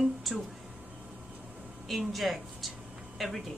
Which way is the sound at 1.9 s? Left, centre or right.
Centre.